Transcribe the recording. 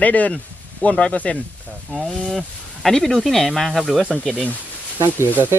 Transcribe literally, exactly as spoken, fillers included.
ได้เดินอ้วนร้อยเปอร์เซ็นต์ ครับ อ๋อ อันนี้ไปดูที่ไหนมาครับ หรือว่าสังเกตเอง สังเกตก็เคย